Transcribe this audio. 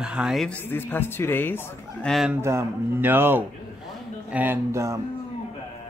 Hives these past 2 days, and no. And